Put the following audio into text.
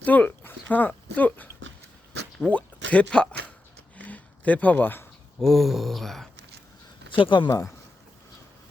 둘, 하나, 둘. 오, 대파. 대파 봐. 오, 잠깐만.